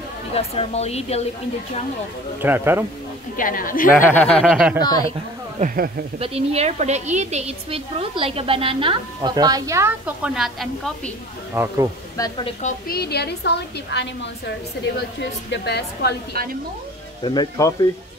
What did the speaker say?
Because normally they live in the jungle. Can I pet them? You cannot. Like, but in here, for the eat, they eat sweet fruit like a banana, papaya, coconut, and coffee. Oh, cool. But for the coffee, they are selective animals, sir. So they will choose the best quality animal. They make coffee?